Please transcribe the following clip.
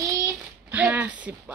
50 บ